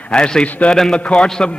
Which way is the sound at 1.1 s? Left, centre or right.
Left.